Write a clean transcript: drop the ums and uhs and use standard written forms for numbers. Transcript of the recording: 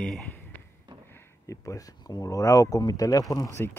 Y pues como lo grabo con mi teléfono, así que.